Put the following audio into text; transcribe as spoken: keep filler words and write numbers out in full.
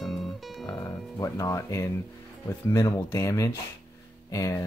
And uh, whatnot in with minimal damage. And